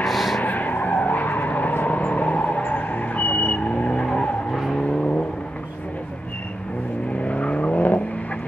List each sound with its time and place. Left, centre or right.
0.0 s skidding: centre
0.4 s vehicle: left
7.2 s vehicle: left